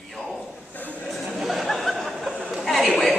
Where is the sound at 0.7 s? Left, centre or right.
Left.